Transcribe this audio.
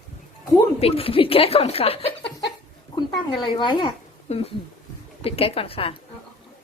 คุณ ปิดแก๊สก่อนค่ะ คุณตั้งอะไรไว้อะ ปิดแก๊สก่อนค่ะ